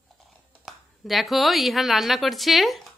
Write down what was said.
দেখো ইহান রান্না করছে।